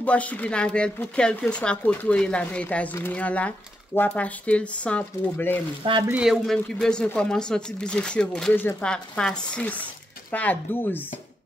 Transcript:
Ba w shipping avè l pou kèlkeswa kote w ye la nan Etazini an la, w ap achte l san pwoblèm. Pa bliye ou menm ki bezwen kòmanse yon ti biznis cheve, ou bezwen pa 6, pa 12.